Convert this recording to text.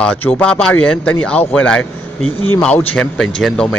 988元，等你凹回来，你一毛钱本钱都没。